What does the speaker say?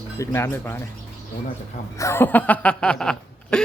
อีกนานไหมป้าเนี่ย โอ้น่าจะค่ำ